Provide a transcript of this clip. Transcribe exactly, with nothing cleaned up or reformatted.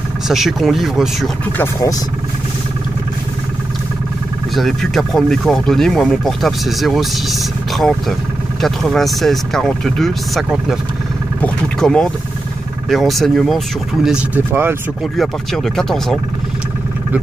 Sachez qu'on livre sur toute la France. Vous n'avez plus qu'à prendre mes coordonnées. Moi, mon portable, c'est zéro six trente quatre-vingt-seize quarante-deux cinquante-neuf. Pour toute commande et renseignements, surtout, n'hésitez pas. Elle se conduit à partir de quatorze ans. Le